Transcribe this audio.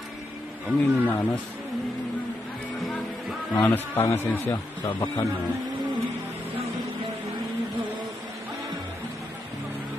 Amu ini nanas. Nanas pangas ini siya sa bakhan, oh.